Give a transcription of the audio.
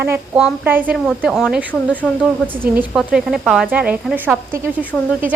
এখানে কম প্রাইসের মধ্যে অনেক সুন্দর সুন্দর হচ্ছে জিনিসপত্র এখানে পাওয়া যায়। আর এখানে সব থেকে বেশি সুন্দর কি?